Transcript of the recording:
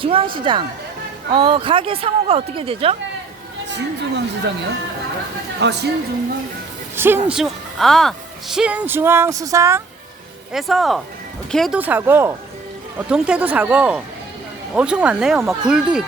중앙시장. 가게 상호가 어떻게 되죠? 신중앙시장이요? 아, 신중앙. 신중앙수상에서 게도 사고 동태도 사고 엄청 많네요. 막 굴도 있고.